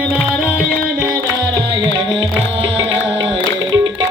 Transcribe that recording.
Narayan Narayan Narayan.